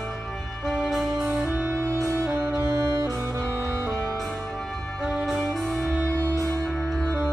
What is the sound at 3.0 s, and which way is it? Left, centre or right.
Music, centre.